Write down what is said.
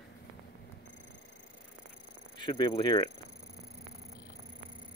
Should be able to hear it.